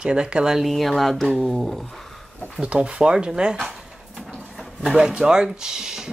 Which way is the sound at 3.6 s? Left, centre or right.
Centre.